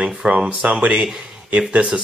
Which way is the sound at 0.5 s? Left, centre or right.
Right.